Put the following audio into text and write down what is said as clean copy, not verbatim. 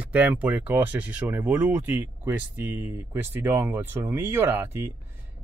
Nel tempo le cose si sono evoluti, questi dongle sono migliorati.